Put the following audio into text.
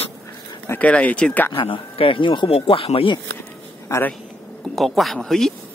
Cây này trên cạn hẳn rồi, cây nhưng mà không có quả mấy nhỉ. À đây, cũng có quả mà hơi ít.